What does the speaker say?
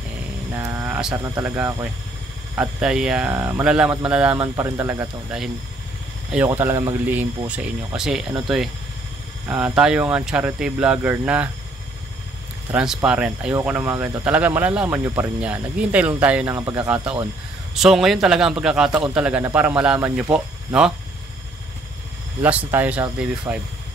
Eh, naasar na talaga ako eh. At ay malalaman at malalaman pa rin talaga to dahil ayoko talaga maglihim po sa inyo. Kasi ano to eh, tayo nga charity vlogger na transparent. Ayoko na mga ganito. Talaga malalaman nyo pa rin yan. Naghihintay lang tayo ng pagkakataon. So ngayon talaga ang pagkakataon talaga na para malaman nyo po, no? Last na tayo sa TV5.